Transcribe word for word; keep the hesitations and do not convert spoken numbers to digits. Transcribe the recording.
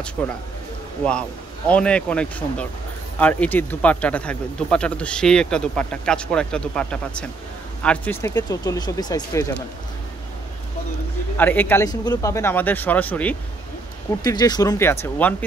করা, ওয়াও, অনেক অনেক সুন্দর। আর এটি দুপাট্টাটা থাকবে, দুপাট্টাটা তো সেই একটা দুপাট্টা, কাজ করা একটা দুপাট্টা পাচ্ছেন। আটত্রিশ থেকে চৌচল্লিশ অব্দি সাইজ পেয়ে যাবেন। আর এই কালেকশনগুলো পাবেন আমাদের সরাসরি কুর্তির যে শোরুমটি আছে ওয়ান পিস।